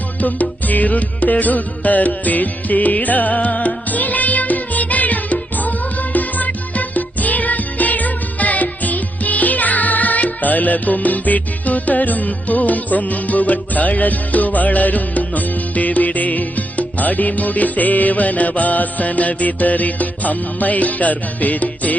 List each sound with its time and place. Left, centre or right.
0.2 s music: left